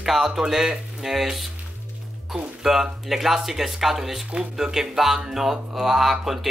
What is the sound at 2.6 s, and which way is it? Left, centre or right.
Speech, centre.